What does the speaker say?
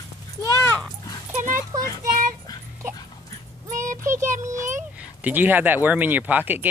Yeah. Can I put that? May I get me in? Did you have that worm in your pocket, Gabe?